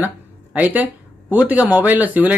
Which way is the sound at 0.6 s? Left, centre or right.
Right.